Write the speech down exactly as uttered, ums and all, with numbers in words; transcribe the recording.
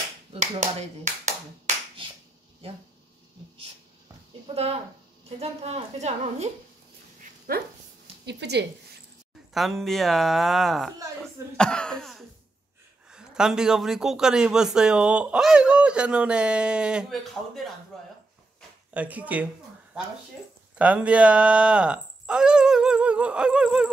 너 들어가라 이제. 야. 이쁘다. 괜찮다. 그지 않아 언니? 응? 이쁘지? 담비야. 슬라이스를. 담비가 우리 꽃가루 입었어요. 아이고 잘 노네. 이거 왜 가운데를 안 들어와요? 아, 킬게요. 나가시요? 담비야. 아이고 아이고 아이고 아이고 아이고.